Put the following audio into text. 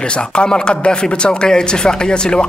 قام القذافي بتوقيع اتفاقية لوقف.